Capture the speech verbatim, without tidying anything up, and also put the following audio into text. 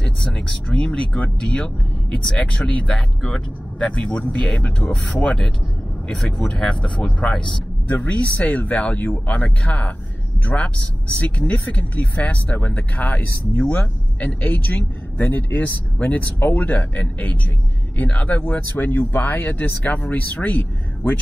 It's an extremely good deal. It's actually that good that we wouldn't be able to afford it if it would have the full price. The resale value on a car drops significantly faster when the car is newer and aging than it is when it's older and aging. In other words, when you buy a Discovery three, which